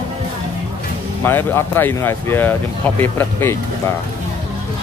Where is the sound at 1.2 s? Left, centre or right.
Centre.